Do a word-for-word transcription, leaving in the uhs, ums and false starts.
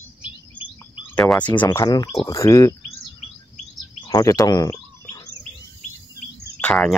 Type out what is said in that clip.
แต่ว่าสิ่งสำคัญก็คือ เราจะต้อง ฆ่าหญ้า